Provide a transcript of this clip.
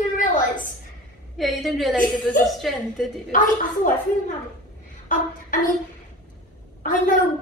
Even realise. Yeah, you didn't realize it was a strength, did you? I thought everyone had it. I mean, I know.